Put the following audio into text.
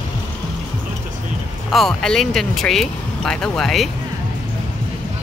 Oh, a linden tree, by the way.